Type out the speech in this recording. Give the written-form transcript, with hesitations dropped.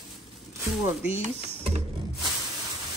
Two of these.